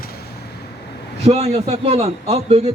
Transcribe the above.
Şu an yasaklı olan alt bölge